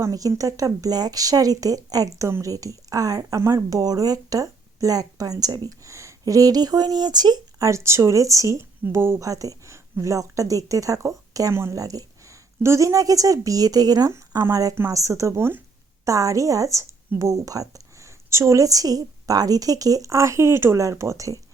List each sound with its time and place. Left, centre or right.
0.0 s speech: right
5.8 s speech: right
7.9 s speech: right
8.8 s speech: right
9.2 s speech: right
11.7 s a sound: right
12.6 s speech: right
14.1 s speech: right
16.0 s speech: right